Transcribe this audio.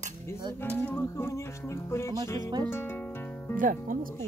Без видимых внешних А может, ты причин. споешь? Да, она споет.